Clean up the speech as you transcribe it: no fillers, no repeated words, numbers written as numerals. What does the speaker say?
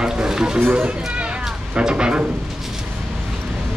来100。